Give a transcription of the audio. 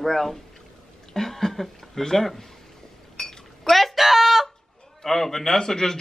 Bro. Who's that? Crystal! Oh, Vanessa just